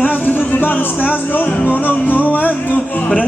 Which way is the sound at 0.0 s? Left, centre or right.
Left.